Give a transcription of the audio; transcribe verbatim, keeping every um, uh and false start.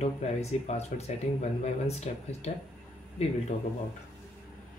Privacy password setting one by one, step by step we will talk about.